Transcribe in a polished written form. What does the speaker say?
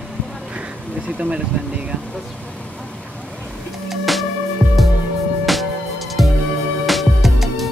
Diosito me los bendiga.